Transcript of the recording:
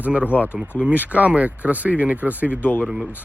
З Енергоатому, коли мішками красиві, некрасиві долари.